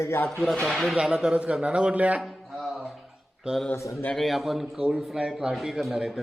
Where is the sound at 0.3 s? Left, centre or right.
Centre.